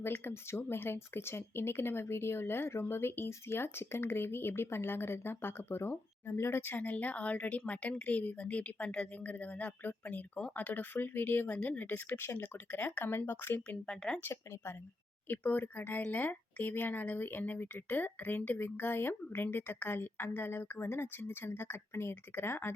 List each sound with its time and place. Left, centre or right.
0.0 s speech: left
13.7 s speech: centre
14.2 s speech: left